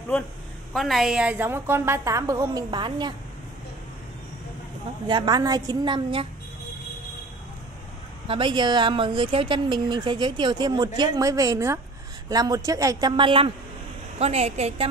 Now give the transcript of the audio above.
Luôn. Con này giống con 38 bữa hôm mình bán nha. Giá bán 295 nha. Và bây giờ mọi người theo chân mình sẽ giới thiệu thêm một chiếc mới về nữa, là một chiếc 135. Con 135.